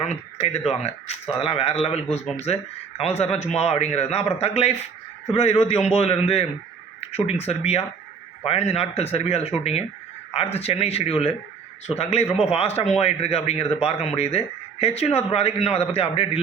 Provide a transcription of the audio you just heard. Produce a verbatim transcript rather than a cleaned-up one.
கை தட்டுவாங்க. So அதெல்லாம் வேறு level goose bumps. Kamal சார்னா சும்மாவா அப்படிங்கிறது தான். அப்புறம் தக் லைஃப் பிப்ரவரி இருபத்தி ஒம்போதுலேருந்து ஷூட்டிங் செர்பியா, பதினஞ்சு நாட்கள் செர்பியாவில் ஷூட்டிங்கு. அடுத்து சென்னை ஷெடியூலு. ஸோ தக் லைஃப் ரொம்ப ஃபாஸ்ட்டாக மூவ் ஆகிட்டு இருக்கு அப்படிங்கிறது பார்க்க முடியுது. ஹெச் வினோத் ப்ராஜெக்ட் இன்னும் அதை பற்றி அப்டேட் இல்லை.